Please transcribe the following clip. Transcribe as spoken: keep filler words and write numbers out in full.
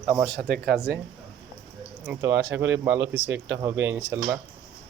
আমার সাথে কাজে। তো আশা করি ভালো কিছু একটা হবে ইনশাল্লাহ।